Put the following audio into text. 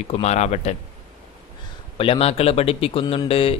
ക്കുമാറാവട്ടെ. ഉലമാക്കൾ പഠിപ്പിക്കുന്നുണ്ട്.